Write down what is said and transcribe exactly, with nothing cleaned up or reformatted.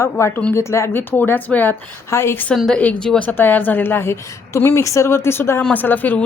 वाटून घेतला आहे. अगदी थोड्याच वेळात हा एक संद एक जीव असा तयार झालेला आहे. तुम्ही मिक्सरवरती सुद्धा हा मसाला फिरवू.